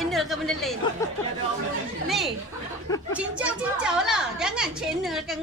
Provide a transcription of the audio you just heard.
Channel ke benda lain. Ni. Cincau-cincau lah. Jangan channelkan.